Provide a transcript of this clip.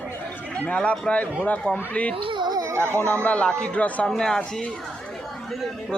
মেলা প্রায় ঘোরা কমপ্লিট। এখন আমরা লাকি ড্রর সামনে আছি।